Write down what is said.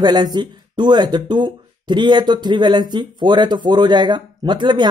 Valency, 2 है तो 2, 3 है तो 3 वैलेंसी, 4 है तो 4 हो जाएगा। मतलब यहाँ।